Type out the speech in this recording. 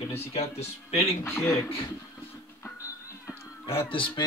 Goodness, he got the spinning kick. Got the spinning.